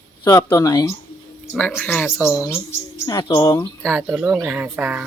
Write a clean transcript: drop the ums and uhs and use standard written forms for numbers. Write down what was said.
ชอบตัวไหน มัก52 52 จ้าตัวร่องกับ53